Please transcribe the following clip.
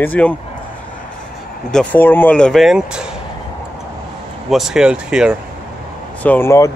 Gymnasium. The formal event was held here. So not